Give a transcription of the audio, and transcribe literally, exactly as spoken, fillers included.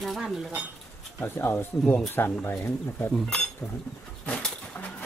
เราจะเอาบ่วงสั่นไปแล้วก็